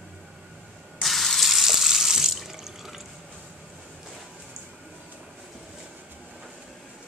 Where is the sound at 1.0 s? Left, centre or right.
Centre.